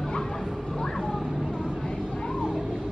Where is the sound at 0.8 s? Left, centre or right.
Centre.